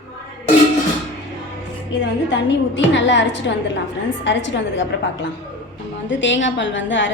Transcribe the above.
இதை வந்து தண்ணி ஊற்றி நல்லா அரைச்சிட்டு வந்துடலாம் ஃப்ரெண்ட்ஸ். அரைச்சிட்டு வந்ததுக்கப்புறம் பார்க்கலாம். நம்ம வந்து தேங்காய் பால் வந்து